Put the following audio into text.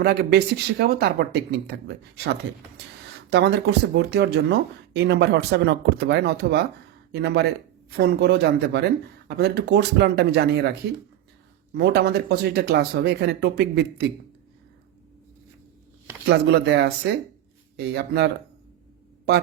আমরা আগে বেসিক শেখাবো, তারপর টেকনিক থাকবে সাথে। তো আমাদের কোর্সে ভর্তি হওয়ার জন্য এই নাম্বার হোয়াটসঅ্যাপে নক করতে পারেন অথবা এই নাম্বারে ফোন করেও জানতে পারেন। আপনাদের একটু কোর্স প্ল্যানটা আমি জানিয়ে রাখি। মোট আমাদের 85টা ক্লাস হবে। এখানে টপিক ভিত্তিক ক্লাসগুলো দেওয়া আছে। এই আপনার।